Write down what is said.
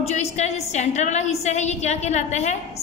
जो इसका सेंटर वाला हिस्सा है ये क्या कहलाता है?